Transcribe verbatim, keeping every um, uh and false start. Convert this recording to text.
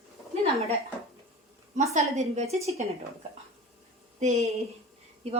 ഇനി നമ്മുടെ മസാല തിരുമ്പി വെച്ച് ചിക്കൻ ഇട്ട് കൊടുക്കുക. ദേ ഇവ.